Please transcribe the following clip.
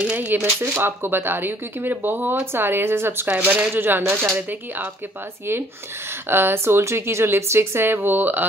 है, ये मैं सिर्फ आपको बता रही हूँ क्योंकि मेरे बहुत सारे ऐसे सब्सक्राइबर हैं जो जानना चाह रहे थे कि आपके पास ये सोल्ट्री की जो लिपस्टिक्स है वो